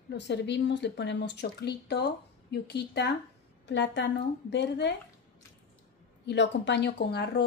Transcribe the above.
Lo servimos, le ponemos choclito, yuquita, plátano verde y lo acompaño con arroz.